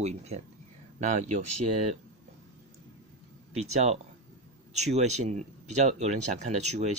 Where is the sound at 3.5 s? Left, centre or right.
Right.